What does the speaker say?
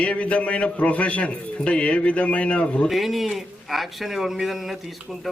ఏ విధమైన ప్రొఫెషన్ అంటే ఏ విధమైన లేని యాక్షన్ ఎవరి మీద తీసుకుంటాం.